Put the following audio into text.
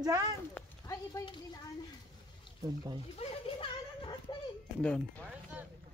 Diyan! Ay, iba yung dinaanan. Doon tayo. Iba yung dinaanan natin. Doon.